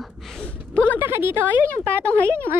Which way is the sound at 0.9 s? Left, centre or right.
Right.